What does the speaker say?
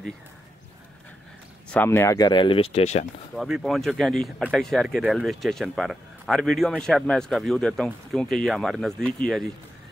जी सामने आ गया railway station. तो अभी पहुंच चुके हैं जी अटक शहर के रेलवे स्टेशन पर। हर वीडियो में शायद मैं इसका व्यू देता हूं क्योंकि ये हमारे नज़दीक ही है जी।